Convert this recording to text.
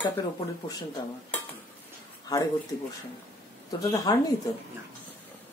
কাপের ওপরের পোর্শনটা আমার হাড়ে ভর্তি পোর্শন। তোরটাতে হাড় নেই তো? না।